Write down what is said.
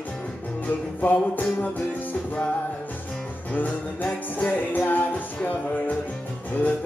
Looking forward to my big surprise. But then the next day I discovered that.